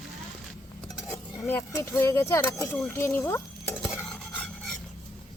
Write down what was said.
আমি এক পিঠ হয়ে গেছে, আর এক পিঠ উল্টিয়ে নিব।